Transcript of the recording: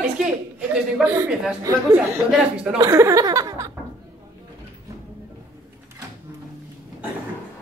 Es que, ¿desde cuándo empiezas? Una cosa, ¿dónde la has visto? No.